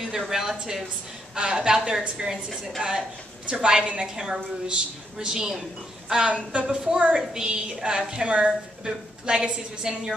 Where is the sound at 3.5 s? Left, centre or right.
Right.